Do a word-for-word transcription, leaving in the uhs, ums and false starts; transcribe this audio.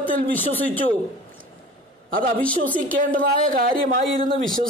വിശ്വസിച്ചു. അത് അവിശ്വസിക്കേണ്ടതായ കാര്യമായിരുന്നു. വിശ്വ.